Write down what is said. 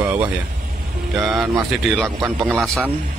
Bawah ya. Dan masih dilakukan pengelasan.